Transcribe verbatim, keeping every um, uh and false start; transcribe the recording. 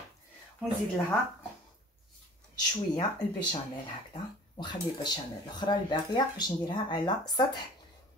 ونزيد لها شوية البيشاميل هكذا، ونخلي البيشاميل الأخرى الباقية باش نديرها على سطح.